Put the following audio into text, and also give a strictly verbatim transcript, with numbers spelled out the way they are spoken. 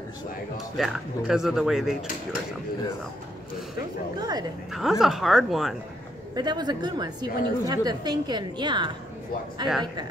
Yeah, because of the way they treat you or something. So Those are good. that was a hard one. But that was a good one. See, when you have to think and, yeah, I Yeah. like that.